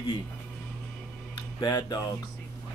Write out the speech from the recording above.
Bad Dog.